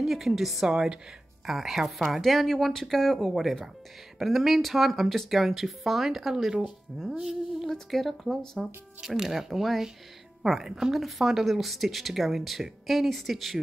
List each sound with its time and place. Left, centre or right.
0.0 s a woman's voice: centre
0.7 s a woman's voice: centre
7.9 s a woman's voice: centre